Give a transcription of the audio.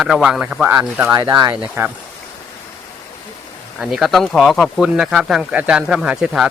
ระวังนะครับเพราะอันตรายได้นะครับ อันนี้ก็ต้องขอขอบคุณนะครับ ทางอาจารย์พระมหาเชษฐา